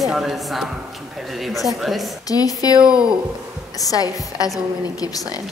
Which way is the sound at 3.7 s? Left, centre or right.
Left.